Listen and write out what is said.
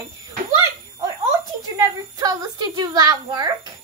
What? Our old teacher never told us to do that work.